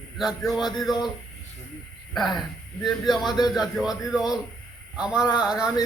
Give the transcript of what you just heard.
জাতীয়বাদী দল, বিএনপি আমাদের জাতীয়বাদী দল। আমরা আগামী।